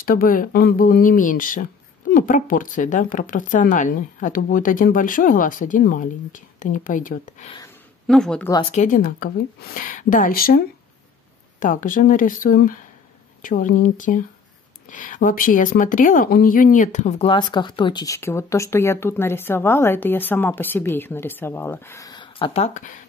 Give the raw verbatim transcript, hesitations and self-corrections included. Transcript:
Чтобы он был не меньше. Ну, пропорции, да, пропорциональный. А то будет один большой глаз, один маленький. Это не пойдет. Ну вот, глазки одинаковые. Дальше также нарисуем черненькие. Вообще, я смотрела, у нее нет в глазках точечки. Вот то, что я тут нарисовала, это я сама по себе их нарисовала. А так